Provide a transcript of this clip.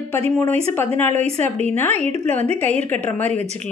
13 வயசு 14 வயசு அப்படின்னா இடுப்பில் வந்து கயிறு கட்டுற மாதிரி வச்சுக்கலாம்.